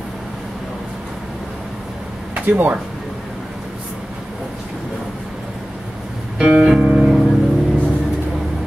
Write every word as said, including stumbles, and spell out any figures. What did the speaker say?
Two more.